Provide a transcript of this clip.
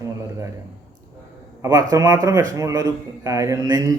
ഒരു കാര്യമാണ്. അപ്പോൾ അത്രമാത്രം വിഷമമുള്ളൊരു കാര്യമാണ്.